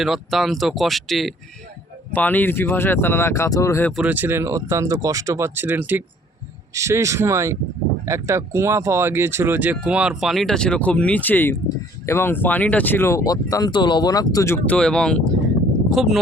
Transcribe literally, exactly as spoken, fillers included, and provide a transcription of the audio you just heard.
অত্যন্ত কষ্টে পানির পিপাসায় তারা কাতর হয়ে পড়েছিলেন, অত্যন্ত কষ্ট পাচ্ছিলেন। ঠিক সেই সময় একটা কুয়া পাওয়া গিয়েছিল, যে কুয়ার পানিটা ছিল খুব নিচেই এবং পানিটা ছিল অত্যন্ত লবণাক্তযুক্ত এবং খুব।